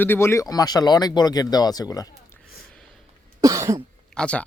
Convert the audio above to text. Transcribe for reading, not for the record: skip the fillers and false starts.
যদি বলি মাশাআল্লাহ অনেক বড় গেট দেওয়া আছে এগুলার। আচ্ছা।